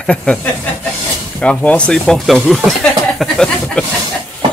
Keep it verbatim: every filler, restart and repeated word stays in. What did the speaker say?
Carroça e portão, viu?